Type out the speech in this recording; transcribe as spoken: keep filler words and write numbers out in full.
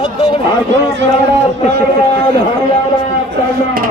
Ashok Rana Pehalwan Haryana.